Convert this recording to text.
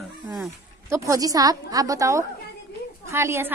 हाँ। तो फौजी साहब आप बताओ, खा लिया?